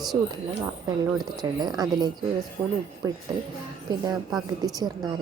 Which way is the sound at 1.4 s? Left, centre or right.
Centre.